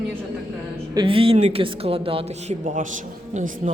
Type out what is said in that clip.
Ниже такая же. Віники складати хіба що. Не знаю.